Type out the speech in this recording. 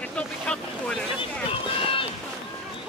Let's not be comfortable in it. Let's go.